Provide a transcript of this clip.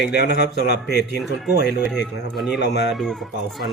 อีกแล้วนะครับสำหรับเพจทีนคนโก้เฮโรเทคนะครับวันนี้เรามาดูกระเป๋าฟัน